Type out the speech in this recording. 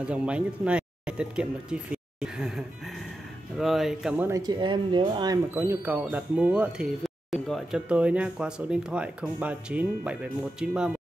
Dòng máy như thế này tiết kiệm được chi phí. Rồi, cảm ơn anh chị em. Nếu ai mà có nhu cầu đặt mua thì gọi cho tôi nhé, qua số điện thoại 039 771 93.